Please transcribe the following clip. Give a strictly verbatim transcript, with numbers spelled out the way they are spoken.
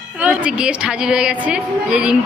হচ্ছে গেস্ট হাজির হয়ে গেছে, এই।